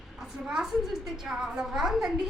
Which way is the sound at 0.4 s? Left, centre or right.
Centre.